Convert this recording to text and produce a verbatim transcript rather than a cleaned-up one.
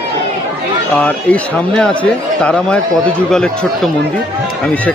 আর এই সামনে আছে তারা মায়ের পদযুগলের ছোট্ট মন্দির। আমি সে।